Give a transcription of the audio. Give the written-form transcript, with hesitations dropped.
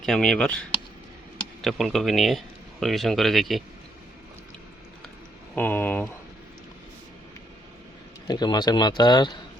আমি এবার একটা ফুলকপি নিয়ে পরিবেশন করে দেখি। ও, একটা মাছের মাথার।